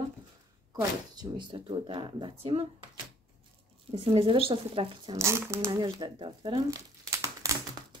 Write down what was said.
Kovertu ćemo isto tu da bacimo. Jesam li završila sa trakicama? Nisam, imam još da otvaram.